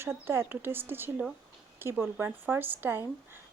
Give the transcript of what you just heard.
স্বাদটা এত টেস্টি ছিল কি বলবো। And first time.